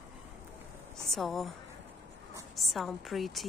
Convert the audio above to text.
So some pretty